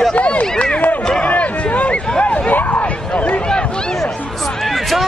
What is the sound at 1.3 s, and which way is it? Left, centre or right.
Speech, left.